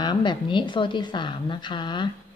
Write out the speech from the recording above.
แบบนี้โซ่ที่3นะคะ